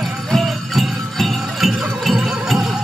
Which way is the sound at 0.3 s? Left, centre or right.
Centre.